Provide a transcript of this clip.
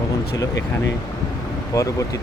ভবন ছিল এখানে। পরবর্তীতে।